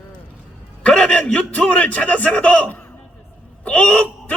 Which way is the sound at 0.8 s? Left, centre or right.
Left.